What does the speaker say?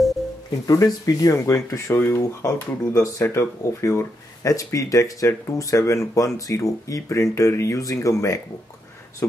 In today's video, I'm going to show you how to do the setup of your HP DeskJet 2710 ePrinter using a MacBook. So